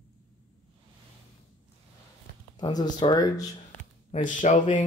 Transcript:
Tons of storage, nice shelving.